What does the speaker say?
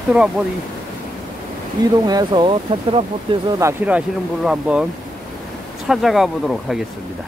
한번 이동해서 테트라포트에서 낚시를 하시는 분을 한번 찾아가 보도록 하겠습니다.